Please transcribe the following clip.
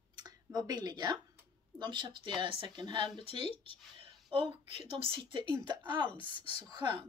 Var billiga. De köpte jag i second hand butik. Och de sitter inte alls så skönt.